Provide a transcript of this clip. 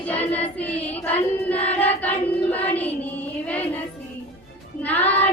ಜನಸಿ, Kannada Kanmani ನೀವೆನಸಿ.